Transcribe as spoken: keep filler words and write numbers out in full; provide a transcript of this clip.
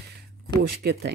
Cores que eu tenho.